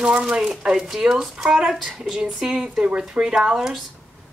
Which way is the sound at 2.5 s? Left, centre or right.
Right.